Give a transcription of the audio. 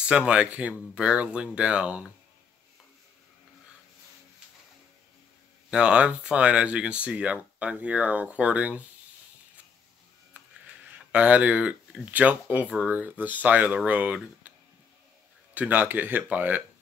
Semi came barreling down. Now I'm fine, as you can see. I'm here, I'm recording. I had to jump over the side of the road to not get hit by it.